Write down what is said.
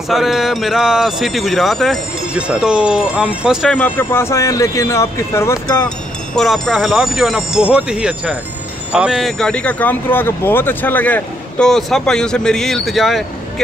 Sir मेरा city Gujarat है। जी sir. तो हम फर्स्ट टाइम आपके पास आए हैं, लेकिन आपकी सर्विस का और आपका अखलाक जो है ना बहुत ही अच्छा है। हमें गाड़ी का काम करवा के बहुत अच्छा लगा है। तो सब भाइयों से मेरी यही इल्तिजा है।